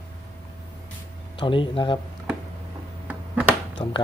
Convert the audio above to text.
เท่านี้นะครับ ทำการ